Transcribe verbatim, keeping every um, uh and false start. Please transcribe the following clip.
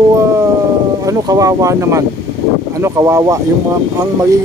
uh, ano, kawawa naman. Ano, kawawa yung mga, ang magiging